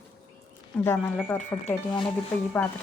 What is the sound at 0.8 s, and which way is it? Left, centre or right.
Speech, centre.